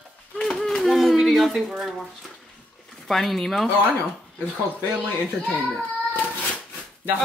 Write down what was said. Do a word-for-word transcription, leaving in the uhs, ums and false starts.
What movie do y'all think we're gonna watch? Finding Nemo. Oh, I know. It's called Family Entertainment. That's